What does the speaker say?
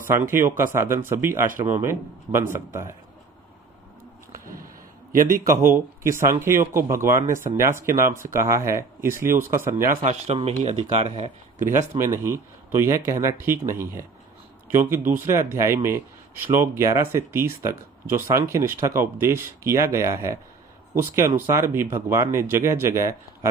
सांख्य योग का साधन सभी आश्रमों में बन सकता है। यदि कहो कि सांख्य योग को भगवान ने संन्यास के नाम से कहा है, इसलिए उसका संन्यास आश्रम में ही अधिकार है, गृहस्थ में नहीं, तो यह कहना ठीक नहीं है, क्योंकि दूसरे अध्याय में श्लोक 11 से 30 तक जो सांख्य निष्ठा का उपदेश किया गया है, उसके अनुसार भी भगवान ने जगह जगह।